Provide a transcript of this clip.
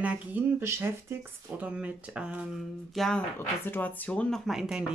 Energien beschäftigst oder mit ja, oder Situationen nochmal in dein